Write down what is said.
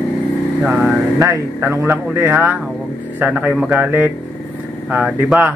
Nay, tanong lang uli ha. Huwag sana kayo magalit. 'Di ba?